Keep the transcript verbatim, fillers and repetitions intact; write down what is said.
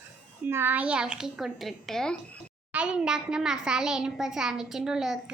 നായി ഇളക്കി കൊടുത്തിട്ട് അതിലുണ്ടാക്കുന്ന മസാലയാണ് ഇപ്പോൾ സാൻഡ്വിച്ചിന്റെ ഉള്ളിലേക്ക്.